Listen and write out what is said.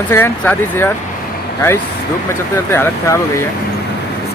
Once again Saad is here. Guys, धूप में चलते चलते हालत ख़राब हो गई है।